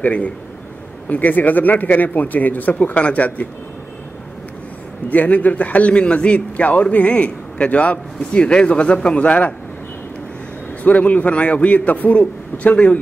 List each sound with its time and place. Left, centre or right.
0.0 s a man's voice: left
5.1 s a man's voice: left
10.8 s a man's voice: left